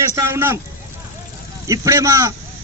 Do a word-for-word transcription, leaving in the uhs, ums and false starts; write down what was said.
చేస్తా ఉన్నాం. ఇప్పుడే మా.